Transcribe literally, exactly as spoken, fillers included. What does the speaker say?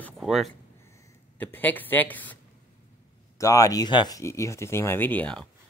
Of course, the pick six. God, you have you have to see my video.